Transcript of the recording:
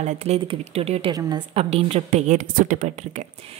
காலத்தில் இதுக்கு Victoria terminus அப்படின்ற பெயர் சூட்டப்பட்டிருக்கு.